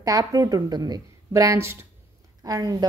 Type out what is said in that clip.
Tap root ఉంటుంది, branched. And.